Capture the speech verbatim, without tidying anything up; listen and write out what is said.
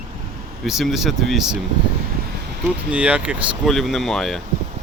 вісімдесят вісім. Тут ніяких сколів немає.